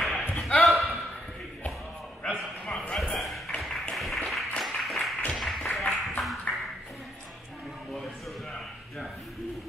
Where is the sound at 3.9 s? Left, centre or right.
Centre.